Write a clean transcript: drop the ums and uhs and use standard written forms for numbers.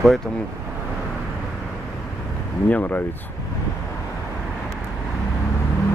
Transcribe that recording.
Поэтому мне нравится.